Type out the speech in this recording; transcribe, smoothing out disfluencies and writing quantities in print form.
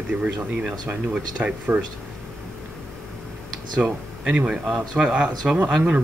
The original email, so I knew what to type first. So anyway, I'm going to